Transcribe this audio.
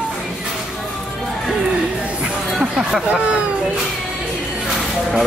Got